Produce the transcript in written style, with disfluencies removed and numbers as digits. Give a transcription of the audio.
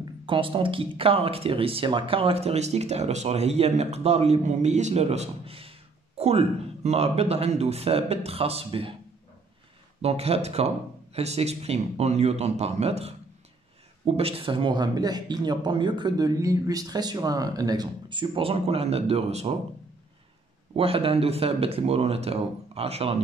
constante qui caractérise, c'est la caractéristique تاع ressort، هي مقدار اللي مميز لل ressort. كل نابض عنده ثابت خاص به. Donc هاد K, elle s'exprime en newton par mètre. وباش تفهموها مليح، il n'y a pas mieux que de l'illustrer sur un exemple. Supposons يكون عندنا deux ressorts، واحد عنده ثابت المرونة تاعو 10.